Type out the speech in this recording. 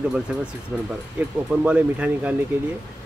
7761 पर। एक open ball है मीठा निकालने के लिए।